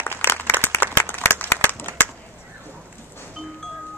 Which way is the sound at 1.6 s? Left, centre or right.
Left.